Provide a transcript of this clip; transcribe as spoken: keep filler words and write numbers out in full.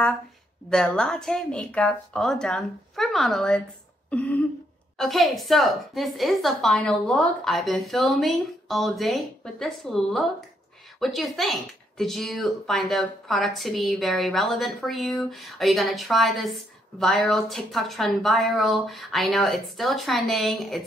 The latte makeup all done for Monoliths. Okay, so this is the final look. I've been filming all day with this look. What do you think? Did you find the product to be very relevant for you? Are you gonna try this viral TikTok trend viral? I know it's still trending. It's